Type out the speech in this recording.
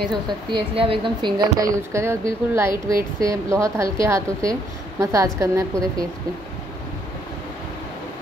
हो सकती है, इसलिए आप एकदम फिंगर का यूज करें और बिल्कुल लाइट वेट से, बहुत हल्के हाथों से मसाज करना है पूरे फेस पे।